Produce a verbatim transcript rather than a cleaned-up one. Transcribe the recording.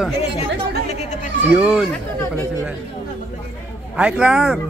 Yun. Ito pala sila. Hi, Clark!